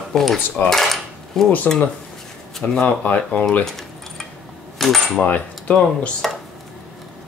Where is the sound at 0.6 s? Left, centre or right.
Centre.